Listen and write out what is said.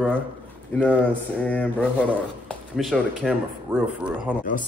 Bro. You know what I'm saying, bro? Hold on. Let me show the camera for real, for real. Hold on.